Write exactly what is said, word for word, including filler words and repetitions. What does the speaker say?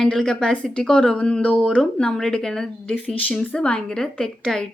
Mental capacity കുറവും തോറും നമ്മൾ എടുക്കുന്ന ഡിസിഷൻസ് ഭയങ്കര തെറ്റായിട്ട്.